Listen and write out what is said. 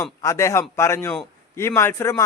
അദ്ദേഹം പറഞ്ഞു. ഈ മത്സരം.